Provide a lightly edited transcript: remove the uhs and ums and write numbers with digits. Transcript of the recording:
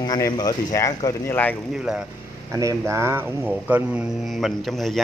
Anh em ở thị xã Cơ, tỉnh Gia Lai cũng như là anh em đã ủng hộ kênh mình trong thời gian.